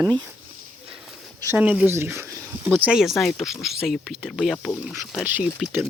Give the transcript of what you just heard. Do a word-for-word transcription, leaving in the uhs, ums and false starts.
Ще не дозрів. Бо це я знаю точно, що це Юпітер, бо я пам'ятаю, що перший Юпітер.